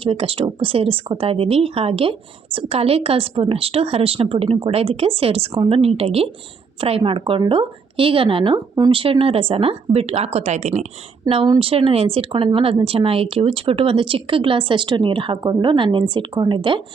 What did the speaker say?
ಬೇಕಷ್ಟು ಉಪ್ಪು ಸೇರಿಸ್ಕೊತಾ ಇದ್ದೀನಿ. ಹಾಗೆ ಕಾಲೇ ಕಾಲು ಸ್ಪೂನಷ್ಟು ಅರಶಿನ ಪುಡಿನೂ ಕೂಡ ಇದಕ್ಕೆ ಸೇರಿಸ್ಕೊಂಡು ನೀಟಾಗಿ ಫ್ರೈ ಮಾಡಿಕೊಂಡು ಈಗ ನಾನು ಹುಣಸೆಹಣ್ಣು ರಸನ ಬಿಟ್ಟು ಹಾಕೋತಾ ಇದ್ದೀನಿ. ನಾವು ಹುಣಸೆಹಣ್ಣು ನೆನೆಸಿಟ್ಕೊಂಡಿದ್ಮೇಲೆ ಅದನ್ನ ಚೆನ್ನಾಗಿ ಕಿವುಚ್ಬಿಟ್ಟು ಒಂದು ಚಿಕ್ಕ ಗ್ಲಾಸಷ್ಟು ನೀರು ಹಾಕ್ಕೊಂಡು ನಾನು ನೆನೆಸಿಟ್ಕೊಂಡಿದ್ದೆ.